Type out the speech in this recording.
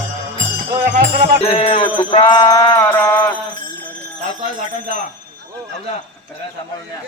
तुकाराम. सावकाश घाटात जा. जाऊ जा. सगळ्या सांभाळून या.